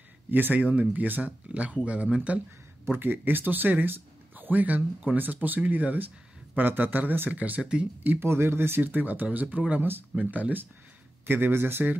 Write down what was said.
Y es ahí donde empieza la jugada mental, porque estos seres juegan con esas posibilidades para tratar de acercarse a ti y poder decirte a través de programas mentales qué debes de hacer.